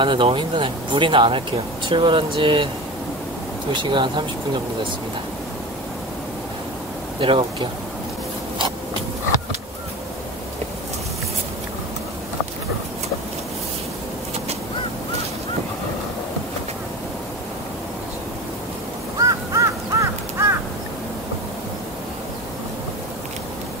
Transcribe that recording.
근데 너무 힘드네. 무리는 안 할게요. 출발한 지 2시간 30분 정도 됐습니다. 내려가 볼게요.